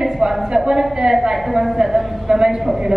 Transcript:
Ones, but one of the ones that the most popular.